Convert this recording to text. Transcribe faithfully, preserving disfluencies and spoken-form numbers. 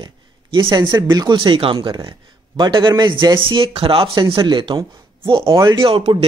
ये सेंसर बिल्कुल सही काम कर रहा है। बट अगर मैं जैसी एक ख़राब सेंसर लेता हूँ वो ऑलरेडी आउटपुट दे।